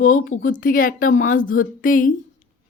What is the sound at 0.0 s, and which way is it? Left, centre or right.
A woman's voice, left.